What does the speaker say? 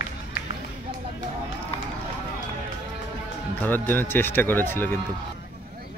ধরার জন্য চেষ্টা করেছিল কিন্তু।